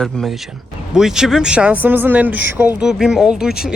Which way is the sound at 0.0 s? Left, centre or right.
Centre.